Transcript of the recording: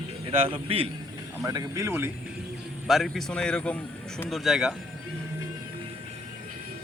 এটা হলো বিল, আমরা এটাকে বিল বলি। বাড়ির পিছনে এরকম সুন্দর জায়গা।